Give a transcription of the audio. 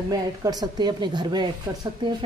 में ऐड कर सकते हैं, अपने घर में ऐड कर सकते हैं।